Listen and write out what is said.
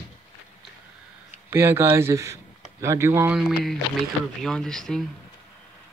But yeah, guys, if y'all do want me to make a review on this thing,